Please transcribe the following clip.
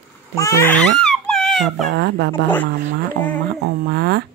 Dede, babah, babah, mama, omah, omah.